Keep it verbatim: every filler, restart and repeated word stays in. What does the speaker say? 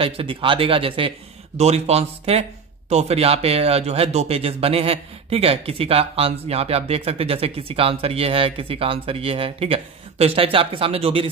Type से दिखा देगा। जैसे दो रिस्पॉन्स थे तो फिर यहाँ पे जो है दो पेजेस बने हैं, ठीक है। किसी का आंसर यहाँ पे आप देख सकते हैं, जैसे किसी का आंसर ये है, किसी का आंसर ये है, ठीक है। तो इस टाइप से आपके सामने जो भी।